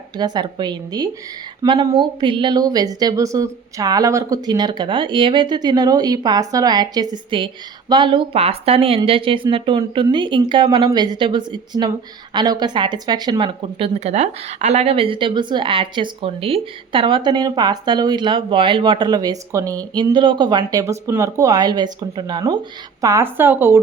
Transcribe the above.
కరెక్ట్గా సరిపోయింది. మనము పిల్లలు వెజిటేబుల్స్ చాలా వరకు తినరు కదా, ఏవైతే తినరో ఈ పాస్తాలో యాడ్ చేసిస్తే వాళ్ళు పాస్తాని ఎంజాయ్ చేసినట్టు ఉంటుంది. ఇంకా మనం వెజిటేబుల్స్ ఇచ్చినాం అనే ఒక సాటిస్ఫాక్షన్ మనకు ఉంటుంది కదా. అలాగా వెజిటేబుల్స్ యాడ్ చేసుకోండి. తర్వాత నేను పాస్తాలో ఇలా బాయిల్ వాటర్లో వేసుకొని ఇందులో ఒక 1 టేబుల్ స్పూన్ వరకు ఆయిల్ వేసుకుంటున్నాను. పాస్తా ఒక